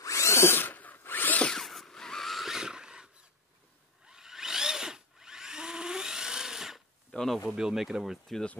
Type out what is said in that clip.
Don't know if we'll be able to make it over through this